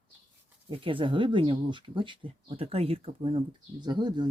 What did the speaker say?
Яке заглиблення в ложки, бачите? Отака гірка повинна бути заглиблення.